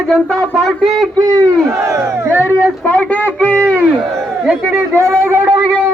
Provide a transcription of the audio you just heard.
Janata party Ki, JDS party Ki, HD ದೇವೇಗೌಡರಿಗೆ.